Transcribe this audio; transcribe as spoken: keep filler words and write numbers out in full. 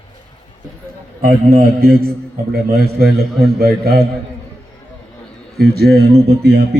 આજના અધ્યક્ષ આપણે મહેશભાઈ લક્ષ્મણભાઈ ટાક કે જે અનુમતિ આપી.